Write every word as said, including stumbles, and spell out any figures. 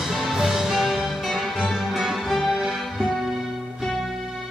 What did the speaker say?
(no speech)